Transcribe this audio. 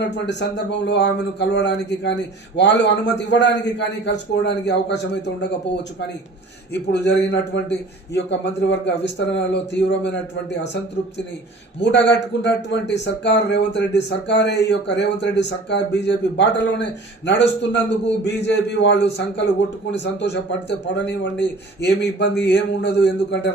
ఉన్నటువంటి సందర్భంలో ఆమెను కలవడానికి కానీ, వాళ్ళు అనుమతి ఇవ్వడానికి కానీ, కలుసుకోవడానికి అవకాశం అయితే ఉండకపోవచ్చు. కానీ ఇప్పుడు జరిగినటువంటి ఈ యొక్క మంత్రివర్గ విస్తరణలో తీవ్రమైనటువంటి అసంతృప్తిని మూటగట్టుకున్నటువంటి సర్కార్ రేవంత్ రెడ్డి సర్కారే. ఈ యొక్క రేవంత్ రెడ్డి సర్కార్ బీజేపీ బాటలోనే నడుస్తున్నందుకు బీజేపీ వాళ్ళు సంకలు కొట్టుకుని సంతోషపడితే పడనివ్వండి, ఏమి ఇబ్బంది ఏమి ఉండదు. ఎందుకంటే